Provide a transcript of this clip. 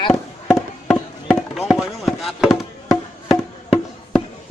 ลองไว้ไม่เหมือนกัน